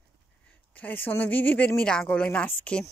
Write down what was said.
Cioè, sono vivi per miracolo i maschi.